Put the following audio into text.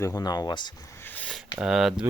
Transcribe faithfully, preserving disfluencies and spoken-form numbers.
Двигуна у вас. Е,